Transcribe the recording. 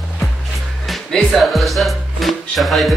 Neyse arkadaşlar, bu şakaydı.